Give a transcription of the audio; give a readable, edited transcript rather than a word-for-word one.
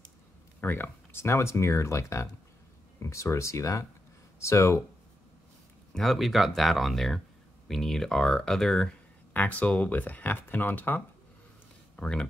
There we go. So now it's mirrored like that. You can sort of see that. So now that we've got that on there, we need our other axle with a half pin on top. We're gonna